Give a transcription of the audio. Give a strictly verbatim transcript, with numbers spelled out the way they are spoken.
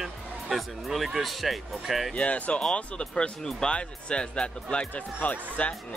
Is in really good shape, okay? Yeah, so also the person who buys it says that the Black Jackson Pollock sat in it.